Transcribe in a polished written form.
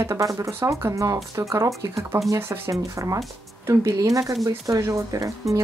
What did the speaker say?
Это Барби-русалка, но в той коробке, как по мне, совсем не формат. Тумбелина как бы из той же оперы.